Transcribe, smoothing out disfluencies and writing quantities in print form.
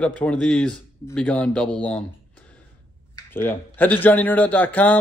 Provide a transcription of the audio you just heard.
Up to one of these, be gone double long. So yeah, head to johnnynerdout.com.